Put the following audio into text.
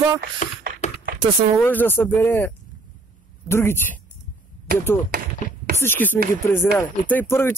Та се наложи да събере другите, дето всички сме ги презряли. И тъй първите.